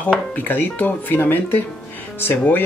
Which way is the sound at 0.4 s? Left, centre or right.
Left.